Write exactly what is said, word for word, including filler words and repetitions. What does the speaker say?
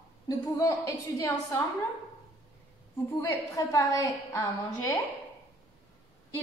Nous pouvons étudier ensemble. Vous pouvez préparer à manger.